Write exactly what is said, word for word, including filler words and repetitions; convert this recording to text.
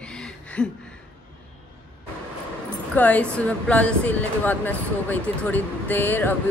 Guys सुबह palazzo सिलने के बाद मैं सो गई थी थोड़ी देर, अभी।